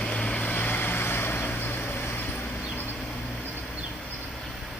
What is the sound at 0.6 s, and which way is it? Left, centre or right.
Vehicle, left.